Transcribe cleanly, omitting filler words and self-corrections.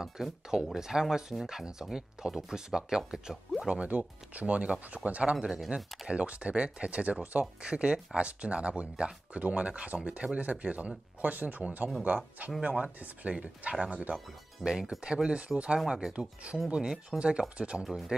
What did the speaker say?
만큼 더 오래 사용할 수 있는 가능성이 더 높을 수밖에 없겠죠. 그럼에도 주머니가 부족한 사람들에게는 갤럭시 탭의 대체제로서 크게 아쉽진 않아 보입니다. 그동안의 가성비 태블릿에 비해서는 훨씬 좋은 성능과 선명한 디스플레이를 자랑하기도 하고요. 메인급 태블릿으로 사용하기에도 충분히 손색이 없을 정도인데,